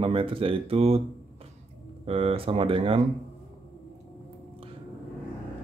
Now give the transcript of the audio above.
Trigonometris yaitu sama dengan.